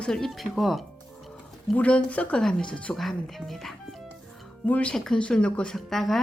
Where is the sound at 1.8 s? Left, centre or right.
Centre.